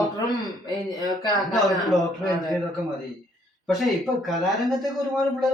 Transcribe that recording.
ഡോക്ടറും ഒക്കെ എല്ലാവർക്കും ഡോക്ടർ എഞ്ചിനീയർ ഒക്കെ മതി. പക്ഷെ ഇപ്പൊ കലാരംഗത്തേക്ക് ഒരുപാട് പിള്ളേർ.